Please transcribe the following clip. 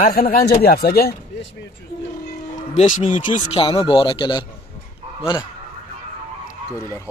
Narxini qancha deyapsiz, aka? 5300 deyapti. 5300 kami bor, akalar. Mana. Ko'ringlar.